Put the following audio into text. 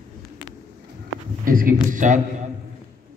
इसके पश्चात।